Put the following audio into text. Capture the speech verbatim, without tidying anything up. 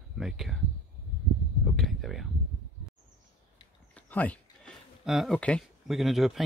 Maker. Okay, there we are. Hi. Uh, okay, we're gonna do a paint.